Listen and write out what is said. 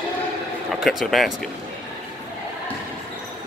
I'll cut to the basket.